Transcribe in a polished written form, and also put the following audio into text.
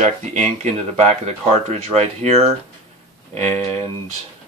Inject the ink into the back of the cartridge right here, and